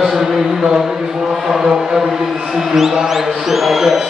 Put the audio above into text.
To me, you know, niggas where I'm from don't ever get to see Dubai and shit like that.